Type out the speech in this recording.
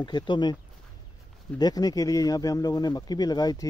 खेतों में देखने के लिए। यहाँ पे हम लोगों ने मक्की भी लगाई थी।